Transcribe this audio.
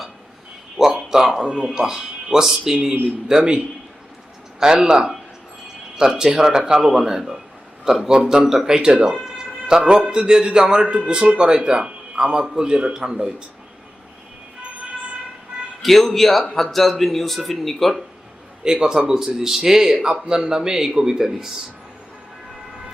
ওয়াক্তা উনুকাহ ওয়াসকিনি মিন দামিহি। আল্লাহ, তার চেহারাটা কালো বানায় দাও, তার গর্দানটা কাইটা দাও, তার রক্ত দিয়ে যদি আমার একটু গোসল করাইতা আমার কলজাটা ঠান্ডা হইত। কেউ গিয়া হাজ্জাজ বিন ইউসুফের নিকট এই কথা বলছে যে সে আপনার নামে এই কবিতা লিখছে।